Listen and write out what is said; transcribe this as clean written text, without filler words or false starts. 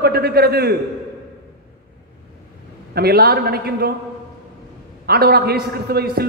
பட்டிருக்கிறது. நம்ம எல்லாரும் நினைக்கின்றோம், ஆண்டவராக இயேசு கிறிஸ்துவை.